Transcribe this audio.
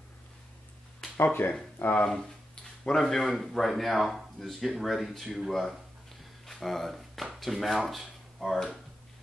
Okay, what I'm doing right now is getting ready to mount our